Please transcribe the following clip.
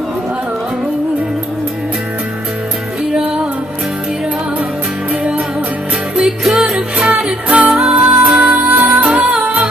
It all, it all, it all. We could have had it all.